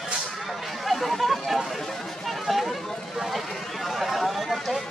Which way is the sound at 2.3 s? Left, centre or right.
Centre.